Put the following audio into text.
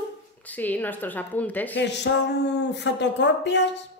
Sí, nuestros apuntes. Que son fotocopias.